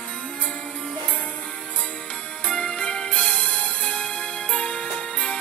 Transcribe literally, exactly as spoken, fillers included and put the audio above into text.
Ananda.